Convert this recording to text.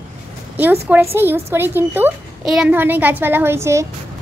Use করেছে, use করেই কিন্তু এইরকম ধরনের গাছপালা হয়েছে।